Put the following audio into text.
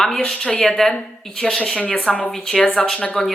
Mam jeszcze jeden i cieszę się niesamowicie, zacznę go